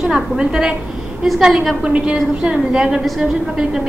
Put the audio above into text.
आपको मिलता रहे। इसका लिंक आपको नीचे डिस्क्रिप्शन में मिल जाएगा। डिस्क्रिप्शन पर क्लिक करने।